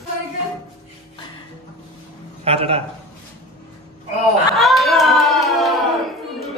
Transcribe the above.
Tata.